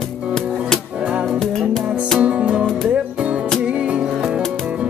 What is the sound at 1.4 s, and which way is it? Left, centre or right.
Music, centre.